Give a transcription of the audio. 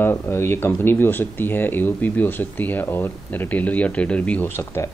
ये कंपनी भी हो सकती है, एओपी भी हो सकती है और रिटेलर या ट्रेडर भी हो सकता है।